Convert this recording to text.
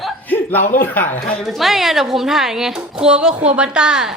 เราต้องถ่ายให้ไม่ใช่ ไม่ไงเดี๋ยวผมถ่ายไง ครัวก็ครัวบัตต้า